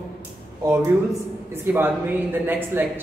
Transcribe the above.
ovules. इसके बाद में in the next lecture.